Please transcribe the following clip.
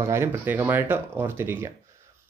കാര്യം പ്രത്യേകമായിട്ട് ഓർത്തിരിക്കുക.